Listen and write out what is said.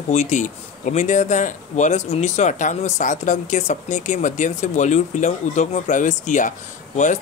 हुई थी। अभिनेता ने वर्ष 1998 में सात रंग के सपने के माध्यम से बॉलीवुड फिल्म उद्योग में प्रवेश किया। वर्ष।